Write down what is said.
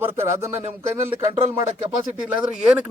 ಬರ್ತಾರೆ. ಅದನ್ನ ನಿಮ್ಮ ಕೈನಲ್ಲಿ ಕಂಟ್ರೋಲ್ ಮಾಡೋ ಕೆಪಾಸಿಟಿ ಇಲ್ಲ ಅಂದ್ರೆ ಏನಕ್ಕೆ?